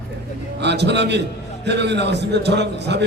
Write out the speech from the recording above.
아, 처남이 해병대 나왔으니까 저랑 400.